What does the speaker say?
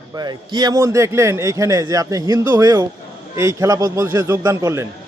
কি এমন দেখলেন এইখানে যে আপনি হিন্দু হয়েও এই খেলাফত মজলিসে যোগদান করলেন?